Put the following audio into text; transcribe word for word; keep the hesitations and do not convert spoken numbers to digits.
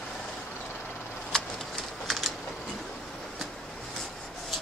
(no speech)